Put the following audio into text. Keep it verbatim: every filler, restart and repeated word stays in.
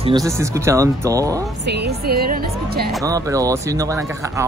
Y no sé si escucharon todo. Sí, sí, debieron escuchar. No, no, pero si no van a caja.